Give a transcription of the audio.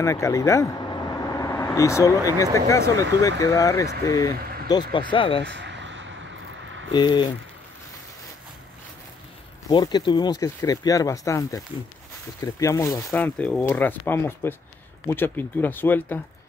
Calidad. Y solo en este caso le tuve que dar dos pasadas, porque tuvimos que escrepear bastante aquí. Escrepeamos bastante o raspamos pues mucha pintura suelta.